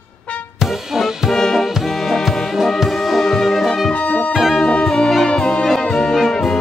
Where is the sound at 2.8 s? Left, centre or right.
Centre.